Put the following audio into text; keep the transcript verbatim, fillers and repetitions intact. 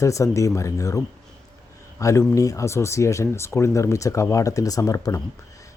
സന്ധ്യയും അരങ്ങേറും. Alumni association സ്കൂളിൽ നിർമ്മിച്ച കവാടത്തിന്റെ സമർപ്പണം.